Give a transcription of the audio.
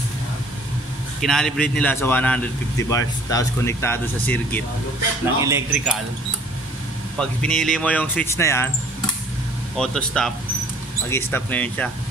Kinalibrate nila sa 150 bars, tapos konektado sa circuit ng electrical. Pag pinili mo yung switch na yan, auto stop, mag-stop ngayon siya.